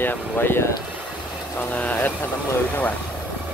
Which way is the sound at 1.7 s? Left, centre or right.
Centre.